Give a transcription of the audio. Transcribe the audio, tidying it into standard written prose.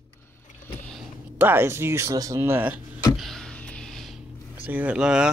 That is useless in there. See it like that.